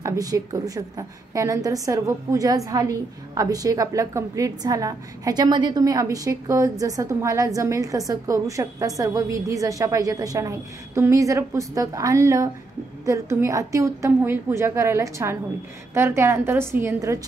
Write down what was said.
अभिषेक करू शकता. त्यानंतर सर्व पूजा झाली, अभिषेक आपला कंप्लीट झाला. ह्याच्यामध्ये तुम्ही अभिषेक जसं तुम्हाला जमेल तसं करू शकता. सर्व विधी जशा पाहिजे तशा नाही. तुम्ही जर पुस्तक आणलं तर तुम्ही अतिउत्तम होईल, पूजा करायला छान होईल. तर त्यानंतर श्रीयंत्र.